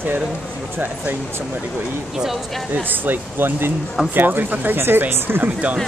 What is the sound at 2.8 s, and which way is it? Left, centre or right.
Speech, right.